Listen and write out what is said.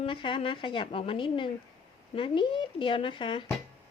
นะคะนะขยับออกมานิดนึง นะนิดเดียวนะคะ